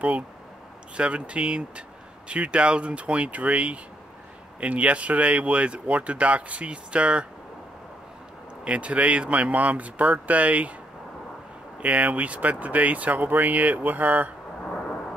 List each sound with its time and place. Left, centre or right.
0.9 s speech: right
8.6 s speech: right
11.8 s speech: right
14.6 s thunder: left